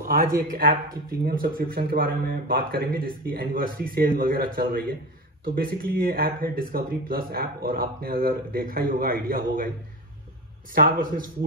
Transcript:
आज एक ऐप की प्रीमियम सब्सक्रिप्शन के बारे में बात करेंगे जिसकी एनिवर्सरी सेल वगैरह चल रही है। तो बेसिकली ये ऐप है discovery plus app, और आपने अगर देखा ही होगा, आइडिया होगा ही, star versus food.